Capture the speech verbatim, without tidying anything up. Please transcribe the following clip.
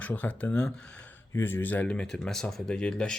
Marşrut xəttindən yüz yüz əlli metr məsafədə yerləşir.